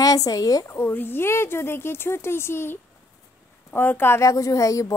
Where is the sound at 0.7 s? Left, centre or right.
Left.